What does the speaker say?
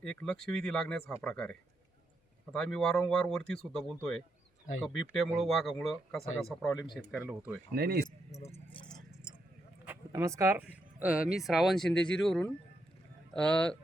एक लक्षवेधी लागण्याचा हा प्रकार आहे. आता आम्ही वारंवार वरती सुद्धा बोलतोय का बिबट्यामुळं, वाघामुळं कसा कसा प्रॉब्लेम शेतकऱ्याला होतोय. नाही नाही. नमस्कार, मी श्रावण शिंदे जिरीवरून.